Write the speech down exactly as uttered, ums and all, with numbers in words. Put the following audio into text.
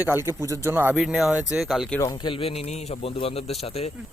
কালকে পুজোর জন্য আবির নেওয়া হয়েছে, কালকে রং খেলবেন ইনি সব বন্ধু বান্ধবদের সাথে।